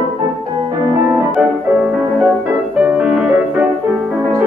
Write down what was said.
(no speech)